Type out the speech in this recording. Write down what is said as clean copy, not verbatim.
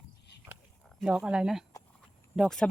ดอกอะไรนะ ดอกสะ